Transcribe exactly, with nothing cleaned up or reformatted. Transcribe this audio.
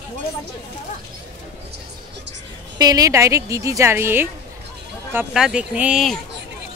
पहले डायरेक्ट दीदी जा रही है कपड़ा देखने।